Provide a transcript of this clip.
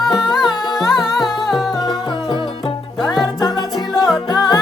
গায়ের চামড়া ছিল।